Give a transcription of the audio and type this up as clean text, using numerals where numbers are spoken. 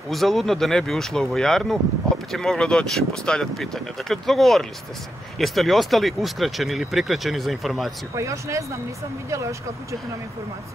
Uzaludno da ne bi ušla u vojarnu, opet je mogla doći postavljati pitanja. Dakle, dogovorili ste se. Jeste li ostali uskraćeni ili prikraćeni za informaciju? Pa još ne znam, nisam vidjela još kakvu ćete nam informaciju.